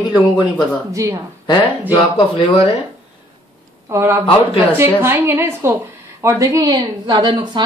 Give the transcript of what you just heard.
भी लोगों को नहीं पता। जी हाँ, है जो आपका फ्लेवर है। और आप बच्चे खाएंगे ना इसको और देखें ये ज्यादा नुकसान।